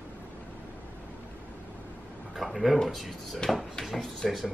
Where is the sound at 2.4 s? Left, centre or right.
Centre.